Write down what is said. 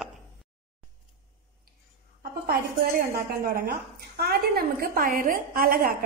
അപ്പൊ പരിപ്പ് കറി ഉണ്ടാക്കാൻ തുടങ്ങാം. ആദ്യം നമുക്ക് പയറ് അലകാക്കണം.